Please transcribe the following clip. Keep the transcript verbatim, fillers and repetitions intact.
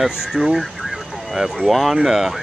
F two, F one, uh,